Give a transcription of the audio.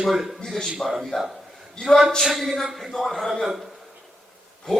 믿으시기 바랍니다. 이러한 책임 있는 행동을 하려면.